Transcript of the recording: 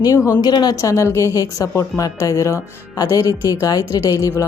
ನೀವು ಹೊಂಗಿರಣ ಚಾನಲ್ಗೆ ಹೇಗೆ ಸಪೋರ್ಟ್ ಮಾಡ್ತಾ ಇದ್ದೀರೋ, ಅದೇ ರೀತಿ ಗಾಯತ್ರಿ ಡೈಲಿ ವ್ಲಾಗ್.